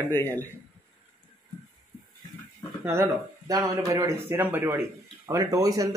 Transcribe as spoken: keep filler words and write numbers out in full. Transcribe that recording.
കണ്ടു കഴിഞ്ഞാൽ. അതുണ്ടോ, ഇതാണ് അവന്റെ പരിപാടി, സ്ഥിരം പരിപാടി. അവന് ടോയ്സ്.